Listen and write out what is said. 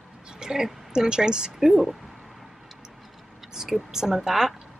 Okay, I'm gonna try and scoop some of that.